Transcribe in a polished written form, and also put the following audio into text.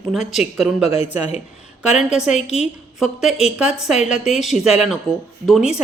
पुन्हा चेक करून बघायचं आहे, कारण कसं आहे की फक्त एकाच साईडला ते शिजायला नको, दोन्ही.